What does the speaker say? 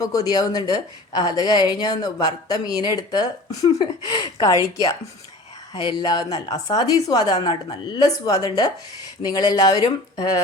കൊതിയാവുന്നുണ്ട്. അത് കഴിഞ്ഞ് വറുത്ത മീനെടുത്ത് കഴിക്കുക. എല്ലാം നല്ല അസാധ്യ സ്വാദാണ് കേട്ടോ, നല്ല സ്വാദുണ്ട്. നിങ്ങളെല്ലാവരും.